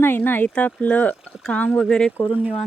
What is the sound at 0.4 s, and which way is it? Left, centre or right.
Speech, left.